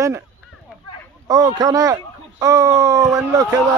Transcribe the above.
Oh, Connor. Oh, and look at that.